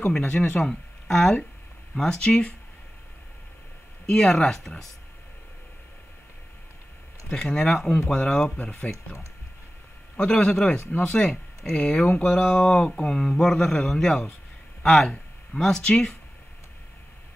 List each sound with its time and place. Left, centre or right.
0.2 s speech: left
0.7 s speech: centre
4.0 s speech: centre
7.3 s speech: centre
10.1 s speech: centre
12.0 s speech: left
12.3 s speech: centre